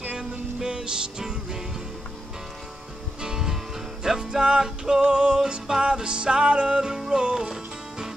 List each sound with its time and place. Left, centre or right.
0.2 s music: centre
3.2 s music: centre